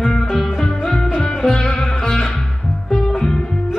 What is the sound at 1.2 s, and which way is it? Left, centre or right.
Music, centre.